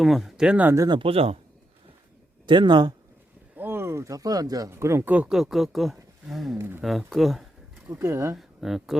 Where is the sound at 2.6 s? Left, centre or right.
Right.